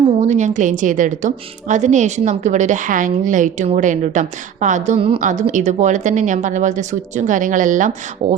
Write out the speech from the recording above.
മൂന്നും ഞാൻ ക്ലീൻ ചെയ്തെടുത്തു. അതിനുശേഷം നമുക്കിവിടെ ഒരു ഹാങ്ങിങ് ലൈറ്റും കൂടെ ഉണ്ട് കേട്ടോ. അപ്പോൾ അതും ഇതുപോലെ തന്നെ ഞാൻ പറഞ്ഞ പോലത്തെ സ്വിച്ചും കാര്യങ്ങളെല്ലാം ഓഫ്.